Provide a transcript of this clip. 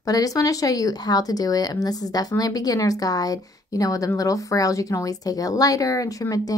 But I just want to show you how to do it. And this is definitely a beginner's guide. You know, with them little frills, you can always take it lighter and trim it